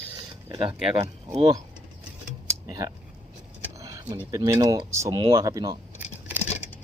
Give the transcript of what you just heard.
เดี๋ยวแกะก่อน โอ้ นี่ฮะ มื้อนี้เป็นเมนูส้มงัวครับพี่น้อง